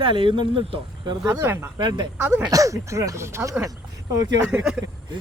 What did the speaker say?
അലയുന്നുണ്ടെന്ന് കേട്ടോ വെറുതെ. അത് വേണ്ട. വേണ്ടേ? അത് വേണ്ട, അത് വേണ്ട. Okay.